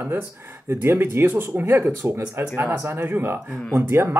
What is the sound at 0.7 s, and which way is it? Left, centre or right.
Speech, right.